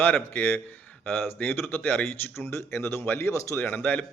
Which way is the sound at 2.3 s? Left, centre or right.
Left.